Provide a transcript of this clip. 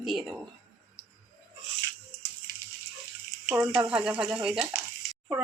দিয়ে দেবো। ফোড়নটা ভাজা ভাজা হয়ে যাক।